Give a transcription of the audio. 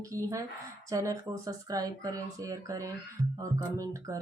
की हैं। चैनल को सब्सक्राइब करें, शेयर करें और कमेंट करें।